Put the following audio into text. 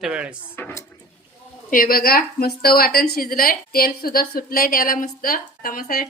वेळेस. हे बघा, मस्त वाटण शिजलंय, तेल सुद्धा सुटलंय त्याला मस्त. आता मसाले.